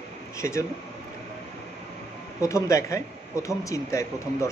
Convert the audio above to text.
সেজন্য প্রথম দেখায়, প্রথম চিন্তায়, প্রথম।